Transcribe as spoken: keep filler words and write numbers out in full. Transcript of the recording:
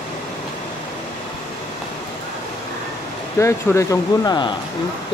这厝的将军啊。